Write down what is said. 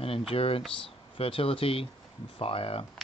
And endurance, fertility, and fire.